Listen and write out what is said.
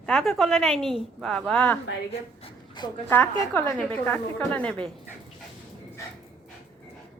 কাউকে কোলে নেয়নি বাবা। কাকে কোলে নেবে, কাকে কোলে নেবে?